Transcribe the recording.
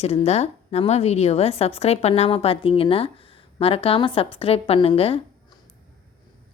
பிடிச்சிருந்தா நம்ம வீடியோவை சப்ஸ்கிரைப் பண்ணாமல் பார்த்தீங்கன்னா மறக்காமல் சப்ஸ்கிரைப் பண்ணுங்கள்.